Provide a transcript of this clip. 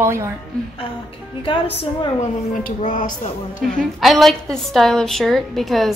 Walmart. Okay. You got a similar one when we went to Ross that one time. I like this style of shirt because